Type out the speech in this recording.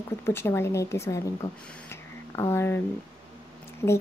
खुद पूछने वाले नहीं थे सोयाबीन को। और।